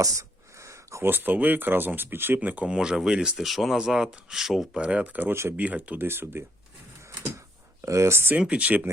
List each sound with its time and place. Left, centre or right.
0.0 s a sound: right
1.1 s speech: right
2.7 s speech: centre
3.4 s speech: centre; by 5.3 s right
5.3 s speech: right
5.5 s speech: right
6.1 s speech: right
7.2 s computer keyboard: right
8.4 s speech: centre